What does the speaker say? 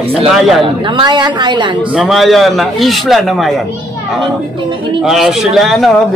Namayan. Namayan Islands. Namayan, na Isla Namayan. Sila ano,